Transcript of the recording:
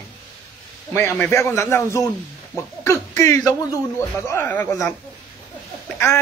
Mẹ mày vẽ con rắn ra con giun mà cực kỳ giống con giun luôn, mà rõ ràng là con rắn. Ai?